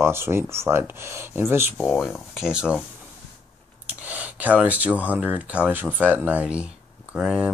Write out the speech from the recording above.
Phosphate fried in vegetable oil. Okay, so calories 200, calories from fat 90 grams.